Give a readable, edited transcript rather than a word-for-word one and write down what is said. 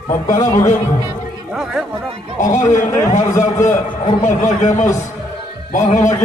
Mana bugun Og'ar elning farzandi, hurmatli akamiz Bahrom aka.